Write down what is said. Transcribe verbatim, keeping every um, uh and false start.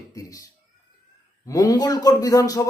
তিরিশ। মঙ্গলকোট বিধানসভা।